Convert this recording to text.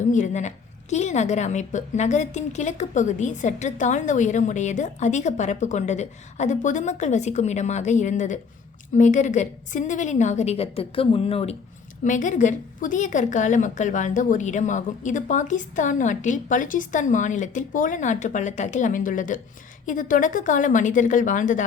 இருந்தன. கீழ் நகர அமைப்பு. நகரத்தின் கிழக்கு பகுதி சற்று தாழ்ந்த உயரமுடையது, அதிக பரப்பு கொண்டது. அது பொதுமக்கள் வசிக்கும் இடமாக இருந்தது. மெகர்கர் சிந்துவெளி நாகரிகத்துக்கு முன்னோடி. மெகர்கர் புதிய கற்கால மக்கள் வாழ்ந்த ஓர் இடமாகும். இது பாகிஸ்தான் நாட்டில் பலுச்சிஸ்தான் மாநிலத்தில் போலன் ஆற்று பள்ளத்தாக்கில் அமைந்துள்ளது. இது தொடக்க கால மனிதர்கள் வாழ்ந்ததாக.